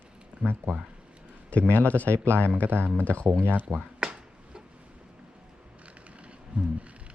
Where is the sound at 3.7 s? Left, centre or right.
Right.